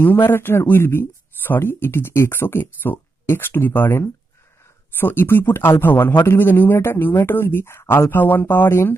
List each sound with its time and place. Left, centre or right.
0.0 s speech: left